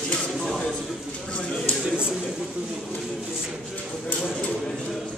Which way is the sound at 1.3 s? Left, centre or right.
Left.